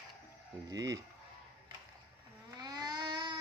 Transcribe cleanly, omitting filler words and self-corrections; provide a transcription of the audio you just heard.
Sige.